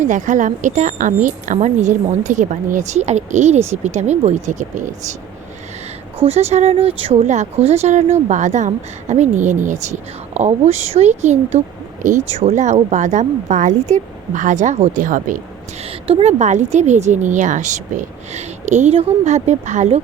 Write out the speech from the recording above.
দেখালাম, এটা আমি আমার নিজের মন থেকে বানিয়েছি আর এই রেসিপিটা আমি বই থেকে পেয়েছি। খোসা ছাড়ানো ছোলা, খোসা ছাড়ানো বাদাম আমি নিয়ে নিয়েছি। অবশ্যই কিন্তু এই ছোলা ও বাদাম বালিতে ভাজা হতে হবে। তোমরা বালিতে ভেজে নিয়ে আসবে। এই রকমভাবে ভালো।